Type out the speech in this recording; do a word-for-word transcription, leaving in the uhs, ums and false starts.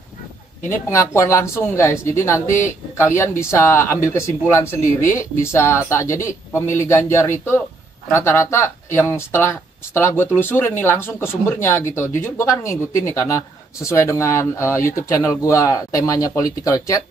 Ini pengakuan langsung guys. Jadi nanti kalian bisa ambil kesimpulan sendiri, bisa tak jadi pemilih Ganjar itu rata-rata yang setelah setelah gue telusurin nih langsung ke sumbernya gitu. Jujur gue kan ngikutin nih karena sesuai dengan uh, YouTube channel gue temanya political chat.